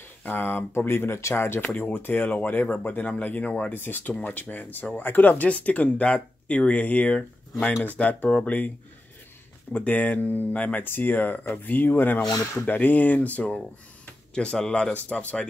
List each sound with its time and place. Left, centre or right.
0.2 s speech: left
3.7 s speech: left
14.3 s speech: centre